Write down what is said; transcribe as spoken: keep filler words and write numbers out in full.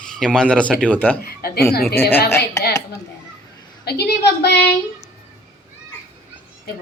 हे मांजरासाठी होता. तेच ना, ते काय बाबा आहेत का असं म्हणताय ना. की नाही बाबाई?